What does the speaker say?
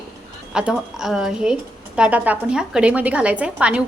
आता हे ताट आता आपण ह्या कढईमध्ये घालायचं आहे. पाणी.